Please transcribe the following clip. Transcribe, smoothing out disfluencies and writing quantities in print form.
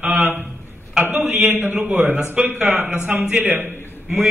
Одно влияет на другое. Насколько на самом деле мы